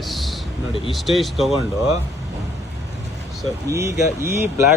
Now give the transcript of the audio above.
ನೋಡಿ, ಇಷ್ಟೇ ಇಷ್ಟು ತೊಗೊಂಡು, ಸೊ ಈಗ ಈ ಬ್ಲ್ಯಾಕ್.